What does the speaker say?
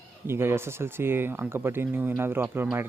ಈಗ SSLC ಅಂಕಪಟ್ಟಿ ನೀವು ಏನಾದರೂ ಅಪ್ಲೋಡ್ ಮಾಡಿ.